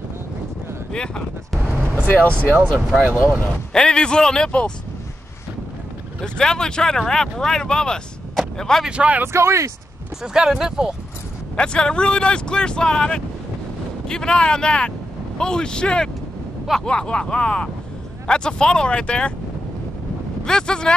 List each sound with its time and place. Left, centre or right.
0.9 s speech: centre
2.0 s speech: left
3.3 s speech: centre
6.2 s speech: centre
8.4 s vehicle: centre
8.8 s speech: right
9.2 s speech: right
10.2 s speech: centre
11.5 s speech: centre
20.4 s speech: centre